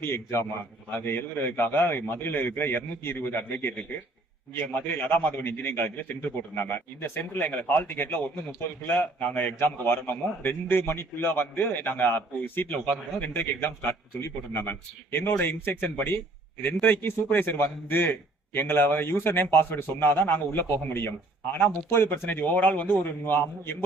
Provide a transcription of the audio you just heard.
Exam அது எழுதுறதுக்காக மதுரையில் இருக்கிற 220 அட்வொகேட்டுக்கு இங்கே மதுரை லதா மாதவன் இன்ஜினியரிங் காலேஜில் சென்டர் போட்டிருந்தாங்க. இந்த சென்டர்ல எங்களை ஹால் டிக்கெட்ல 1:30க்குள்ள நாங்க எக்ஸாமுக்கு வரணுமோ, 2 மணிக்குள்ள வந்து நாங்க சீட்ல உட்காந்துக்கணும், 2:30க்கு எக்ஸாம் ஸ்டார்ட் சொல்லி போட்டிருந்தாங்க. என்னோட இன்ஸ்ட்ரக்ஷன் படி 2:30க்கு சூப்பர்வைசர் வந்து எங்களை user name password சொன்னாதான் நாங்க உள்ள போக முடியும். ஆனா 30% ஓவரால் வந்து ஒரு 80.